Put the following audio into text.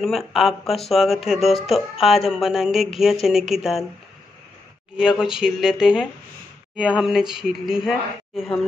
में आपका स्वागत है दोस्तों। आज हम बनाएंगे घिया चने की दाल। घिया को छील लेते हैं। घिया हमने छील ली है। ये हम।